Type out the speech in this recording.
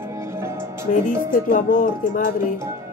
Me diste tu amor de madre.